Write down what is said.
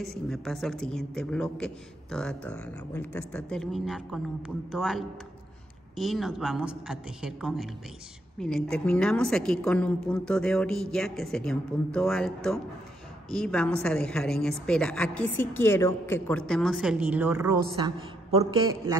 Y me paso al siguiente bloque, toda la vuelta hasta terminar con un punto alto. Y nos vamos a tejer con el beige. Miren, terminamos aquí con un punto de orilla, que sería un punto alto, y vamos a dejar en espera. Aquí sí quiero que cortemos el hilo rosa, porque la